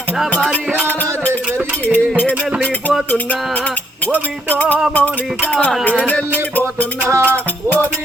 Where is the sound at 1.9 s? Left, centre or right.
Left.